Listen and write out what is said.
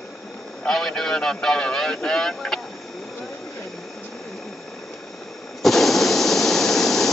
How we doing on Dollar Road, Darren?